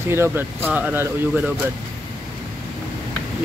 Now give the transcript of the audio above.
Sige daw, Brad. Pa, ano, uyuga daw, Brad.